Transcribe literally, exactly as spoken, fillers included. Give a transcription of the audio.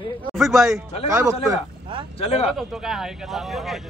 रफिक भाई, काय बघतोय? चलेगा.